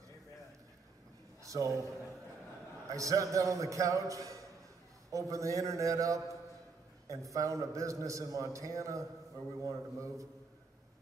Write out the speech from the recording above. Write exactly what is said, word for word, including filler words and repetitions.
So I sat down on the couch, opened the internet up, and found a business in Montana where we wanted to move.